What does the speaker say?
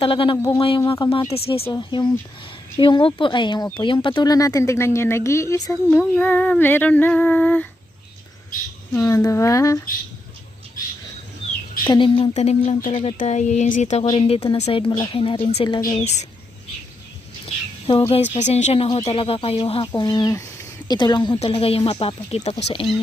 Talaga nagbunga yung mga kamatis, guys. Oh. Yung upo, ay yung upo, yung patula natin, tignan niyo, nag-iisang bunga, meron na. Oh, diba? Tanim lang, tanim lang talaga tayo. Yung sitaw ko rin dito na side, malaki na rin sila, guys. So guys, pasensya na ho talaga kayo ha kung ito lang ho talaga yung mapapakita ko sa inyo.